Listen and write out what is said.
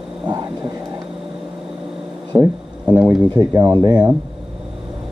See? And then we can keep going down.